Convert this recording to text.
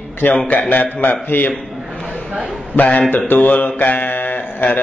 ខ្ញុំកណាអាត្មាភាពបានទទួលការ